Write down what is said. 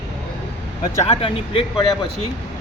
હવે 4 ટનની પ્લેટ પડ્યા પછી.